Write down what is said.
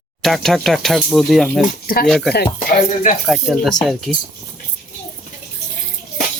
ঠাক ঠাক ঠাক ঠাক বৌদি আপনার ইয়ে কাটতেছে আর কি।